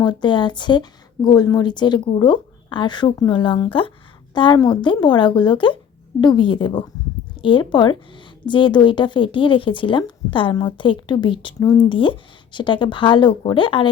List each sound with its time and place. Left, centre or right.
0.0 s speech: centre